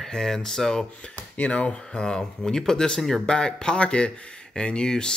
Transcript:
And so, you know, when you put this in your back pocket and you